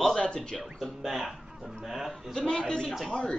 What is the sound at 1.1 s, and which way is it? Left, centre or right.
Speech, centre.